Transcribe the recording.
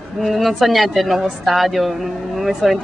Non so niente del nuovo stadio, non mi sono.